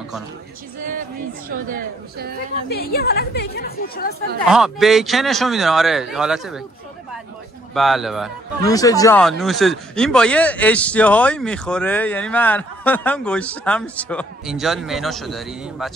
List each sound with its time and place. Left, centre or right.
1.5 s a woman's voice: right
3.0 s speech: left
4.5 s speech: centre
7.7 s speech: centre
8.6 s speech: centre